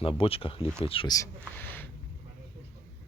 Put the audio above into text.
На бочках ліпить щось.